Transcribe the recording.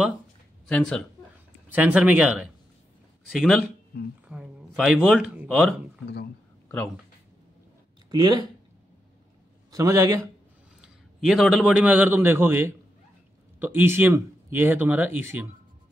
Sensor. Sensor में क्या आ रहा है? सिग्नल 5 वोल्ट और ग्राउंड। क्लियर है, समझ आ गया? ये थ्रोटल बॉडी में अगर तुम देखोगे तो ECM, ये है तुम्हारा ECM।